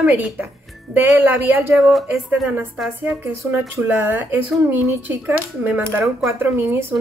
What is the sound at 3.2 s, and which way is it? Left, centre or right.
Speech, right.